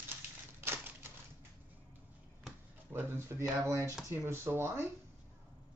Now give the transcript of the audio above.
Legends for the Avalanche, Teemu Selanne.